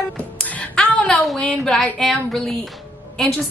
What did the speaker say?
I don't know when, but I am really interested.